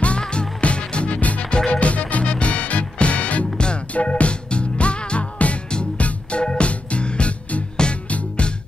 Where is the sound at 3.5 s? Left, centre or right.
Left.